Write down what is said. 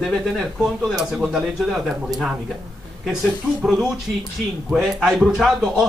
Deve tener conto della seconda legge della termodinamica, che se tu produci 5 hai bruciato